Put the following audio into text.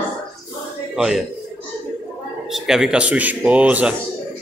Olha. Você quer vir com a sua esposa.